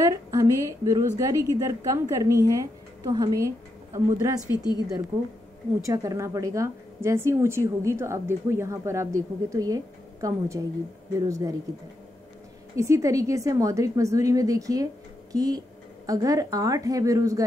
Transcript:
अगर हमें बेरोज़गारी की दर कम करनी है तो हमें मुद्रास्फीति की दर को ऊंचा करना पड़ेगा। जैसी ऊंची होगी तो आप देखो यहाँ पर आप देखोगे तो ये कम हो जाएगी बेरोज़गारी की दर। इसी तरीके से मौद्रिक मजदूरी में देखिए कि अगर 8 है बेरोज़गारी।